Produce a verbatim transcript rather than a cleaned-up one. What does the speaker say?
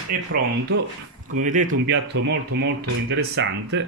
È pronto, come vedete un piatto molto molto interessante.